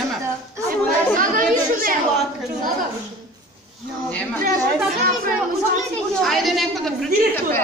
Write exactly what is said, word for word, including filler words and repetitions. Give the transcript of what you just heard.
Sada više nema. Nema. Ajde neko da pročita.